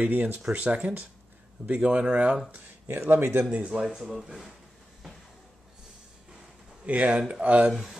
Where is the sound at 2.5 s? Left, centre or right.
Right.